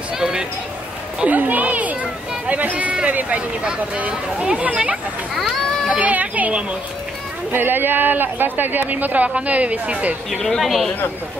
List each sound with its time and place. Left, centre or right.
0.2 s a sound: centre
1.2 s speech: right
7.5 s speech: right
10.4 s speech: centre